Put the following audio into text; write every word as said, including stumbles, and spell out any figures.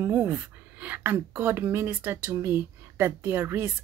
Move. And God ministered to me that there is.